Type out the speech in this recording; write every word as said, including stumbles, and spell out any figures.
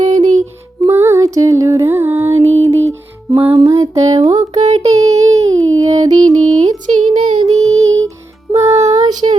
మాటలు రానిది, మమత ఒకటే అది నేర్చినది. భాష.